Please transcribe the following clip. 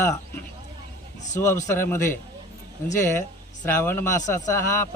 सुअवसरामध्ये म्हणजे श्रावण मासाचा हा.